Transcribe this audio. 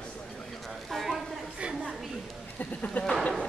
How hard can that be?